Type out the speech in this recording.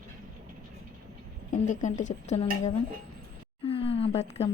ఎందుకంటే చెప్తున్నాను కదా, బతుకమ్మ.